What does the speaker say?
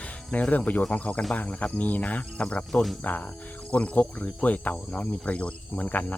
ในเรื่องประโยชน์ของเขากันบ้างนะครับ มีนะสำหรับต้น ก้นคกหรือกล้วยเต่าเนาะมีประโยชน์เหมือนกันนะ